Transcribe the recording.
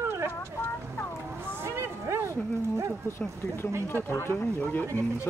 我都好想你中咗頭獎，有嘢唔使。